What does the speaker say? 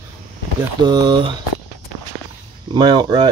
Got the mount right